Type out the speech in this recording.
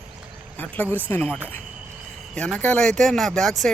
అట్లా కురుస్తుంది అనమాట. వెనకాల అయితే నా బ్యాక్ సైడ్.